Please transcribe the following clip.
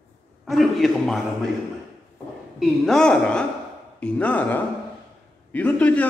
ʻĀre ʻoki i ʻakamāramaʻia mai. Inārā, inārā, i roto i te